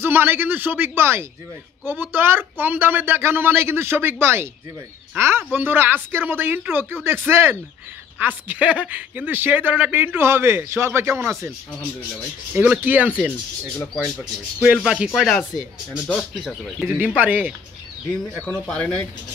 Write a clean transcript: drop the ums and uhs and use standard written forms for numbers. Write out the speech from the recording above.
মানে কিন্তু শফিক ভাই, কবুতর কম দামে দেখানো মানে কিন্তু শফিক ভাই। জি ভাই। হ্যাঁ বন্ধুরা, আজকের মতো ইন্ট্রো কেউ দেখছেন? আজকে কিন্তু সেই ধরনের একটা ইন্ট্রো হবে। সোহাগ ভাই কেমন আছেন? আলহামদুলিল্লাহ ভাই। এগুলো কি আনছেন? এগুলো কয়েল পাখি ভাই। কোয়েল পাখি কয়টা আছে? এখানে 10 পিস আছে ভাই। ডিম পারে? ডিম এখনো পারে নাই।